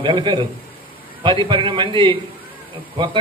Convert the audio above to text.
Welfare 10-12 మంది కొత్త.